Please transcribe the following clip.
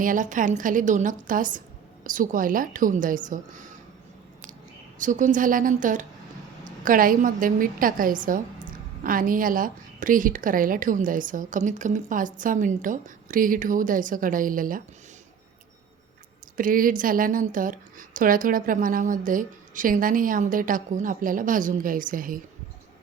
याला फॅनखाली 2 तास सुकवायला ठेवून द्यायचं. सुकून झाल्यानंतर कढाईमध्ये मीठ टाकायचं आणि याला प्रीहीट करायला ठेवून द्यायचं. कमीत कमी 5-6 मिनटं प्रीहीट होऊ द्यायचं कढाईला. प्रीहीट झाल्यानंतर थोड्या थोड्या प्रमाणामध्ये शेंगदाणे यामध्ये टाकून आपल्याला भाजून घ्यायचे आहे.